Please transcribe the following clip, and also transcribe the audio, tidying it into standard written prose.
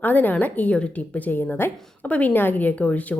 അതിനാണ് ഈ ഒരു ടിപ്പ് ചെയ്യുന്നത്. അപ്പോൾ വിനാഗിരിയൊക്കെ ഒഴിച്ച്.